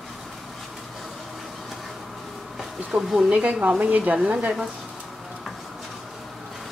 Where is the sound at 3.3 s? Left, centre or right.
Right.